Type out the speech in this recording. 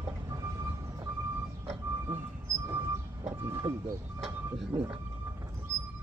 There you go.